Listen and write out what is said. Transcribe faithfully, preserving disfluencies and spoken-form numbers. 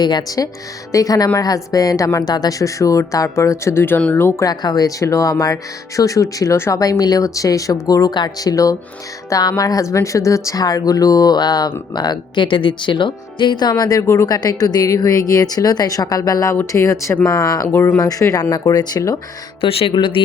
গেছে। তো এখানে আমার হাজব্যান্ড, আমার দাদা শ্বশুর, তারপর হচ্ছে দুজন লোক রাখা হয়েছিল, আমার শ্বশুর ছিল, সবাই মিলে হচ্ছে এসব গরু কাটছিল। তা আমার হাজব্যান্ড শুধু হচ্ছে হাড়গুলো কেটে দিচ্ছিল। যেহেতু আমাদের গরু কাটা একটু দেরি হয়ে গিয়েছিল, তাই সকালবেলা উঠেই হচ্ছে মা গরুর মাংসই রান্না করেছিল। তো সেগুলো দিয়ে।